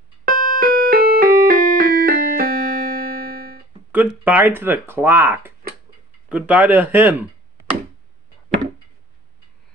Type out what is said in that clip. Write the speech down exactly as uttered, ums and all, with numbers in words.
Goodbye to the clock. Goodbye to him.